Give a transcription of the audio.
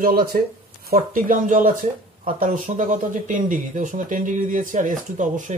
জল আছে, 40 গ্রাম জল আছে, আর তার উষ্ণতা কত হচ্ছে 10 ডিগ্রি, তো উষ্ণতা 10 ডিগ্রি দিয়েছি। আর S2 তো অবশ্যই।